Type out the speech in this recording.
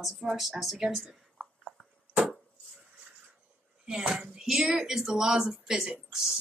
The force acts against it. And here is the laws of physics.